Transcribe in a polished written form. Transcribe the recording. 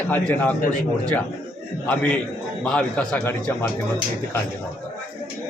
हा जनआक्रोश मोर्चा आम्ही महाविकास आघाडीच्या माध्यमातून इथे काढलेला होता.